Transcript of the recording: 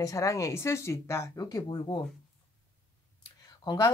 사랑에 있을 수 있다. 이렇게 보이고 건강.